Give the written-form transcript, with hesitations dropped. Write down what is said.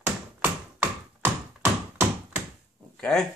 Okay.